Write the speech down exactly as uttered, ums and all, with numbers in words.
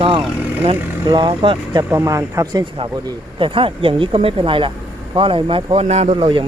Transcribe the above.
ต้องเพราะฉะนั้นล้อก็จะประมาณทับเส้นขาวพอดี แต่ถ้าอย่างนี้ก็ไม่เป็นไรละเพราะอะไรไหมเพราะว่าหน้ารถเรายัง